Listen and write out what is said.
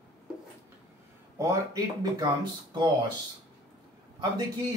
और it becomes cos. अब देखिए।